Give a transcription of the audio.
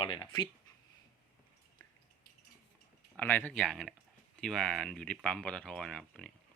เลยนะฟิต อะไรสักอย่างเนี่ยที่ว่าอยู่ที่ปั๊มปตทนะครับตัวนี้